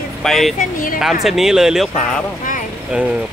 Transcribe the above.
ไป เส้นนี้เลย ตามเส้นนี้เลยเลี้ยวขวาป่ะ ใช่ เออ